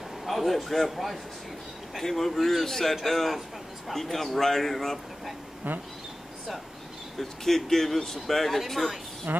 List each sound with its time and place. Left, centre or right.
0.2 s a man's voice: centre
5.6 s speech: right
7.2 s speech: centre
9.3 s speech: right